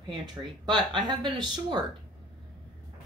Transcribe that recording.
Pantry, but I have been assured.